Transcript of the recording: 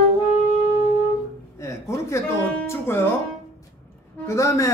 예, 그렇게 또 주고요. 그 다음에.